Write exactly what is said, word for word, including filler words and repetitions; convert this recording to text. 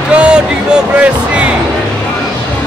တို့ဒီမိုကရေစီ။